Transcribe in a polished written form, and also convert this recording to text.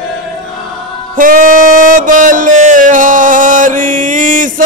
हो बलिहारी।